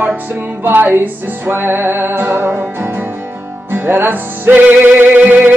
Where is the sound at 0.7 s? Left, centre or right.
Right.